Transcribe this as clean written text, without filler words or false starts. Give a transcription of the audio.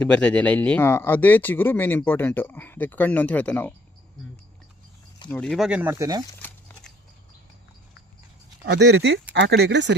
ಇದು ಬರ್ತಾ ಇದೆಯಲ್ಲ ಇಲ್ಲಿ. ಹಾಂ, ಅದೇ ಚಿಗುರು ಮೇನ್ ಇಂಪಾರ್ಟೆಂಟು. ಅದಕ್ಕೆ ಕಣ್ಣು ಅಂತ ಹೇಳ್ತೇವೆ ನಾವು. ನೋಡಿ, ಇವಾಗ ಏನು ಮಾಡ್ತೇನೆ, ಅದೇ ರೀತಿ ಆ ಕಡೆ ಈ ಕಡೆ ಸರಿ.